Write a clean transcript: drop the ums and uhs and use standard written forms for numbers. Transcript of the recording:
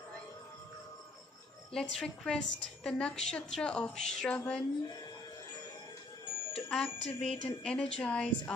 Let's request the nakshatra of Shravan to activate and energize